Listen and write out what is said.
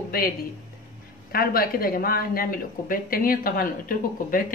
الكوباية دي. تعالوا بقى كده يا جماعة نعمل الكوباية التانية. طبعا قلت لكم الكوباية.